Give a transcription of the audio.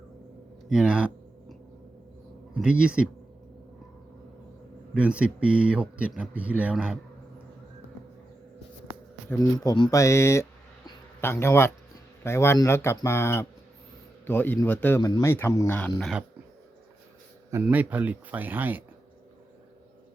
นี่นะฮะ วันที่ 20 เดือน 10 ปี 67นะปีที่แล้วนะครับ จนผมไป ต่างจังหวัดหลายวันแล้วกลับมา ตัวอินเวอร์เตอร์มันไม่ทำงานนะครับ มันไม่ผลิตไฟให้